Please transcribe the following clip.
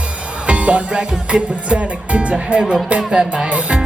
ตอนแรกก็คิดว่าเธอน่ะคิดจะให้เราเป็นแฟนใหม่